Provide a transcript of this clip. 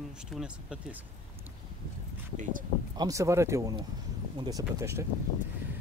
Nu știu unde să plătesc. Pe aici. Am să vă arăt eu unul unde se plătește.